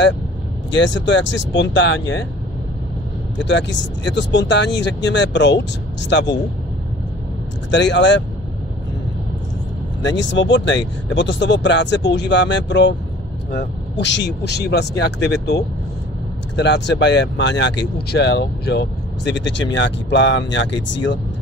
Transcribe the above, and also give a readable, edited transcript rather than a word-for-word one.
Děje se to jaksi spontánně, je to spontánní, řekněme, proud stavů, který ale není svobodný, nebo to slovo práce používáme pro užší vlastně aktivitu, která třeba má nějaký účel, že jo, si vytyčím nějaký plán, nějaký cíl.